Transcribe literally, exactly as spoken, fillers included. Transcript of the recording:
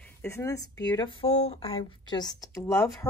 Isn't this beautiful? I just love her.